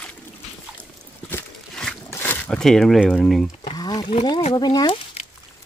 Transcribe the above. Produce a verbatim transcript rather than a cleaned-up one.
เอาเทลงเลยวันหนึ่ง จ้าเทเลยบ่เป็นหยัง